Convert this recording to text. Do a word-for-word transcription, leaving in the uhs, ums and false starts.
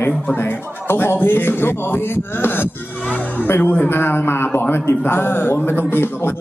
คนไหน เขาขอเพลงเขาขอเพลง ไม่รู้เห็นนานามันมาบอกให้มันจีบสาว โอ้โหไม่ต้องจีบหรอก